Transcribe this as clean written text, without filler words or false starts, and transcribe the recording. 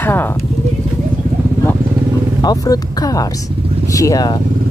Off-road cars. Yeah.